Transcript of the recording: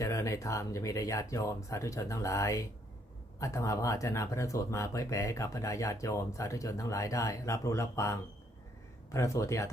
จริญในธรรมจะมีแด่ญาติโยมสาธุชนทั้งหลาย อาตมาภาพจะนำพระสูตรมาเผยแผ่ให้กับบรรดาญาติโยมสาธุชนทั้งหลายได้รับรู้รับฟัง พระสูตรที่อาต